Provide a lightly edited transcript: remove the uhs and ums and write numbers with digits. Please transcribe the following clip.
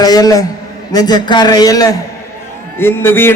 കരയല്ലേ നെഞ്ചക്കരയല്ലേ, ഇന്ന് വീണ.